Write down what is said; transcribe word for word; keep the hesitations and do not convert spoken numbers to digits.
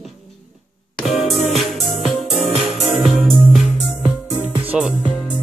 So.